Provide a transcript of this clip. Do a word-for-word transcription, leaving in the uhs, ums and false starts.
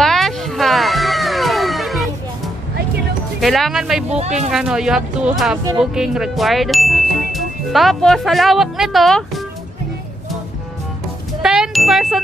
Wash hand. Kailangan may booking, ano, you have to have booking required. Tapos, sa lawak nito, ten person.